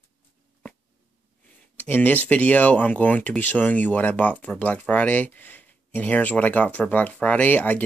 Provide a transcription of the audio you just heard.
In this video, I'm going to be showing you what I bought for Black Friday. And here's what I got for Black Friday. I